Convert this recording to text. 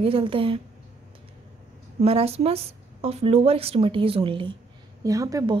आगे चलते हैं। Marasmus of lower extremities only, यहाँ पे बहुत।